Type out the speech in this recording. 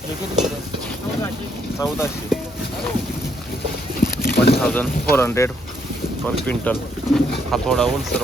हे किती गेले? 1400. 1400 per quintal. हा थोडा ओलसर.